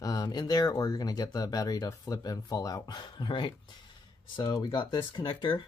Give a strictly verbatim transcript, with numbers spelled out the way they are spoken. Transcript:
um, in there, or you're gonna get the battery to flip and fall out. All right, so we got this connector.